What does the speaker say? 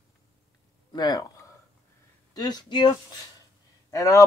Now, this gift, and I